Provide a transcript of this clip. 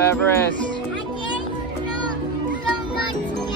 Everest.